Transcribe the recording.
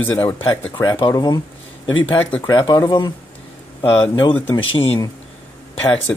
It, I would pack the crap out of them. If you pack the crap out of them, know that the machine packs it.